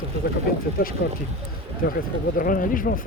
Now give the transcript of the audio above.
To Zakopiance też korki trochę spowodowane liczbą.